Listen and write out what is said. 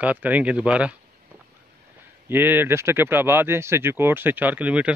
मुलाकात करेंगे दोबारा। ये डिस्ट्रिक्ट एबटाबाद है, सज्जीकोट से 4 किलोमीटर।